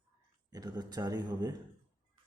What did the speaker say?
এটা তো 4ই হবে।